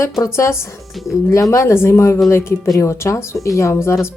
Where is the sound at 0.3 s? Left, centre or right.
Left.